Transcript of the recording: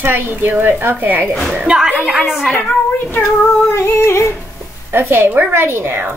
How you do it. Okay, I get it now. No, I know how to. How we do it. Okay, we're ready now.